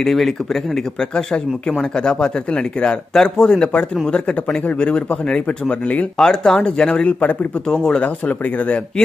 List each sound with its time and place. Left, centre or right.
0.0 s speech: centre
1.8 s speech: centre
6.1 s speech: centre
7.7 s speech: centre
8.0 s speech: left